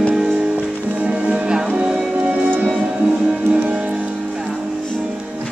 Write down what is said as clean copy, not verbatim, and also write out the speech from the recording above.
Bow. Bow.